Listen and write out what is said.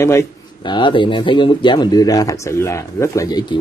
Em ơi. Đó thì anh em thấy cái mức giá mình đưa ra thật sự là rất là dễ chịu.